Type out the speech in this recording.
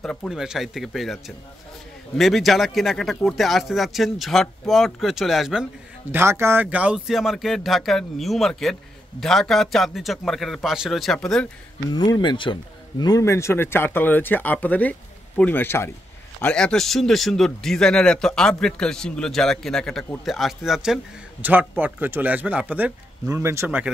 আপনারা পূর্ণিমার শাড়ি থেকে পেয়ে যাচ্ছেন। মেবি যারা কেনাকাটা করতে আসতে যাচ্ছেন ঝটপট করে চলে আসবেন Dhaka Gausia market, Dhaka new market, Dhaka Chandni Chowk মার্কেটের পাশে রয়েছে আপনাদের নূর ম্যানশন। নূর ম্যানশনের চারতলা রয়েছে আপনাদের এই পূর্ণিমার শাড়ি। আর এত সুন্দর সুন্দর ডিজাইনার, এত আপডেট কালেকশনগুলো যারা কেনাকাটা করতে আসতে যাচ্ছেন ঝটপট করে চলে আসবেন আপনাদের নূর ম্যানশন মার্কেটে।